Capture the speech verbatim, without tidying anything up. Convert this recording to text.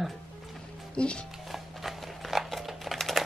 Ih.